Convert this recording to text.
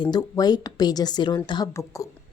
White pages ಇರುವಂತಹ book.